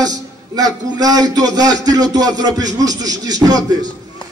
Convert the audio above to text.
Να κουνάει το δάχτυλο του ανθρωπισμού στους νησιώτες.